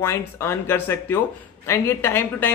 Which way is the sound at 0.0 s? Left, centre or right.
Left.